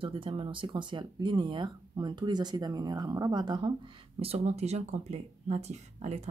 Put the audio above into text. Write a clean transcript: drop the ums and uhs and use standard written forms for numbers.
Déterminant séquentiel linéaire ومن tous les acides aminés راهم ورا بعضهم, mais sur l'antigène complet natif à l'état.